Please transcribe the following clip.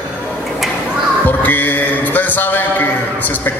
Porque ustedes saben que se especula.